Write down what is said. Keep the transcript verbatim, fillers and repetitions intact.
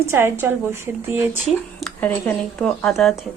চায়ের জল বসিয়ে দিয়েছি, আর এখানে একটু আদা।